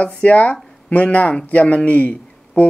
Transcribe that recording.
ရတ်ႉသျႃး မိူၼ်ၼင်ႇ ၵျႃႇမၼီႇ၊ ပူဝ်ႇ